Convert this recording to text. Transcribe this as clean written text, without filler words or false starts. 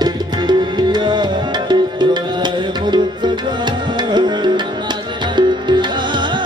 किबरिया रोज़ाए Murtaza.